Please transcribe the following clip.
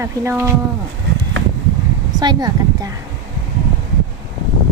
พี่น้อง ซอยเนื้อกันจ้า